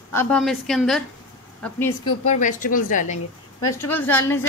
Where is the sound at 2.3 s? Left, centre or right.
Left.